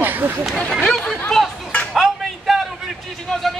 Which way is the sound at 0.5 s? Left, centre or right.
Centre.